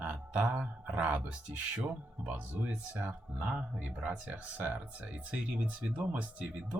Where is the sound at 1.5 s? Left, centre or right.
Right.